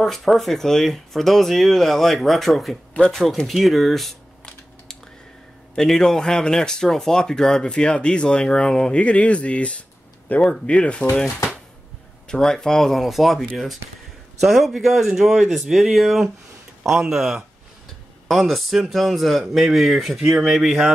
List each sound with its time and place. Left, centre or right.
0.0 s speech: centre
5.8 s speech: centre
7.6 s speech: centre
12.3 s speech: centre